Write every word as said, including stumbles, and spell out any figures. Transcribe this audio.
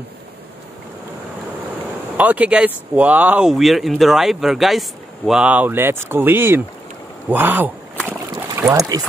Okay guys, wow, we're in the river guys. Wow, let's clean. Wow, what is